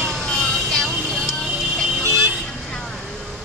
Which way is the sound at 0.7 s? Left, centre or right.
Centre.